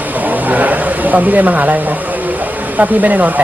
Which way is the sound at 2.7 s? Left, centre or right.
Right.